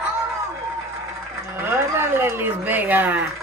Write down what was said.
Órale, Lis Vega.